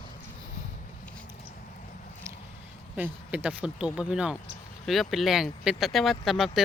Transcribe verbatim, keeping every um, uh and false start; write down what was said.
เป็นเป็นแต่ฝนตกบ่พี่น้องหรือว่าเป็นแรงเป็นแต่แต่ว่าสำหรับเตย